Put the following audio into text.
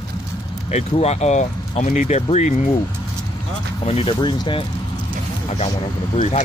Hey, crew, I'm gonna need that breeding whoop. Huh? I'm gonna need that breeding stamp. I got one I'm gonna breed. How